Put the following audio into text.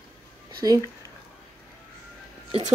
See? It's